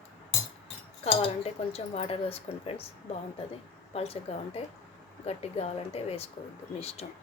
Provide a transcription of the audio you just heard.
కావాలంటే కొంచెం వాటర్ వేసుకోండి ఫ్రెండ్స్, బాగుంటుంది. పలచగా ఉంటే, గట్టిగా కావాలంటే వేసుకోవద్దు, మీ ఇష్టం.